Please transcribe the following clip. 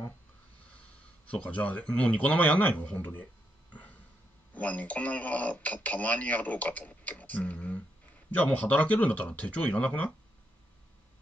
そうか、じゃあ、もうニコ生やんないの本当に。まあ、ニコ生はたまにやろうかと思ってます。うん。じゃあもう働けるんだったら手帳いらなくない？